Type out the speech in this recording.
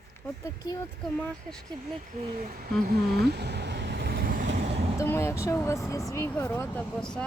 От такі от комахи шкідники. Угу. Тому якщо у вас є свій город або сад,